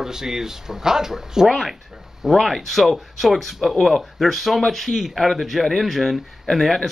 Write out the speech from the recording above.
Vortices from contrails. Right. Right. So well, there's so much heat out of the jet engine and the atmosphere.